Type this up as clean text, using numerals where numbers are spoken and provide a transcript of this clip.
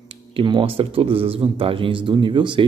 Que mostra todas as vantagens do nível 6.